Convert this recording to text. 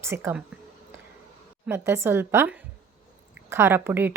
Capsicum ಮತ್ತು ಸ್ವಲ್ಪ ಖಾರ ಪುಡಿ.